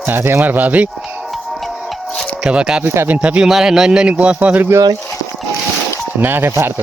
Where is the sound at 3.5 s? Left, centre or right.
Centre; by 4.6 s right.